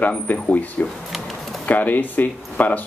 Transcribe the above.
Juicio. Carece para